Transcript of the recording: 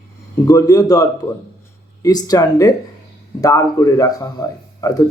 গোলীয় দর্পণ স্ট্যান্ডে দাঁড় করে রাখা হয়, অর্থাৎ।